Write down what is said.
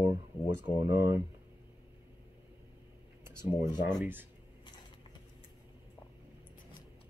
What's going on? Some more zombies.